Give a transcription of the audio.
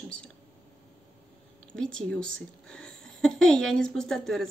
Видите ее усы? Я не с пустотой.